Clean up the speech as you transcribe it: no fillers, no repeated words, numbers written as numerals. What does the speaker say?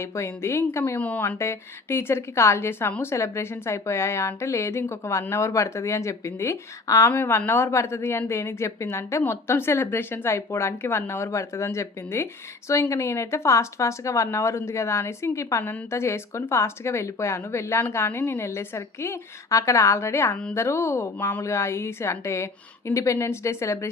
అయిపోయింది. ఇంకా మేము అంటే టీచర్కి కాల్ చేసాము. సెలబ్రేషన్స్ అయిపోయాయా అంటే, లేదు ఇంకొక 1 అవర్ పడతది అని చెప్పింది. ఆమె 1 అవర్ పడతది అని దేనికి చెప్పిందంటే, మొత్తం సెలబ్రేషన్స్ అయిపోవడానికి 1 అవర్ పడతదని చెప్పింది. సో, ఇంక నేనైతే ఫాస్ట్ ఫాస్ట్గా 1 అవర్ ఉంది కదా అనేసి ఇంక ఈ పనంతా చేసుకొని ఫాస్ట్గా వెళ్ళిపోయాను. వెళ్ళాను కానీ నేను వెళ్ళేసరికి అక్కడ ఆల్రెడీ అందరూ మామూలుగా అంటే independence day celebration.